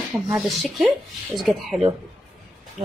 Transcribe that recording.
هذا الشكل ايش قد حلو.